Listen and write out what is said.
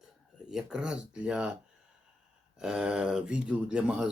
Якраз для відділу для магазину.